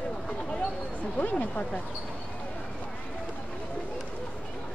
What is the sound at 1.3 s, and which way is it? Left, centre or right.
Speech, left.